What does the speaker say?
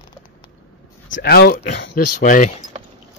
It's out this way.